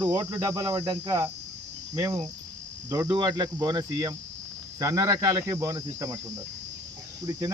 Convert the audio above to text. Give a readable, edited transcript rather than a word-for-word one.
ఓట్లు డబ్బాల పడ్డాక మేము దొడ్డు వాట్లకు బోనస్ ఇయ్యం, సన్న రకాలకే బోనస్ ఇస్తామంటున్నారు. ఇప్పుడు చిన్న.